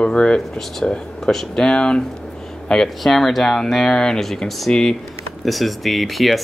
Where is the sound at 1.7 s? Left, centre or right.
Centre.